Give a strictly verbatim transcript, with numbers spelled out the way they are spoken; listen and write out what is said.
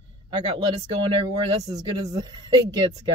I got lettuce going everywhere. That's as good as it gets, guys.